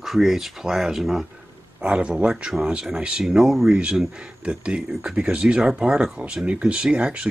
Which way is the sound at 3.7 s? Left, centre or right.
Centre.